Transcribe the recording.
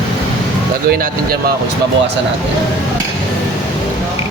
Gagawin natin dyan mga kuys, babawasan natin.